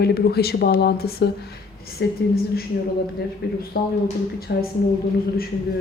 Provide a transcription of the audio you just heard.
Böyle bir ruh eşi bağlantısı hissettiğinizi düşünüyor olabilir. Bir ruhsal yolculuk içerisinde olduğunuzu düşündüğü.